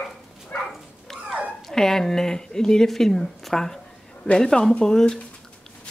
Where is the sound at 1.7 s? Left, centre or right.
Centre.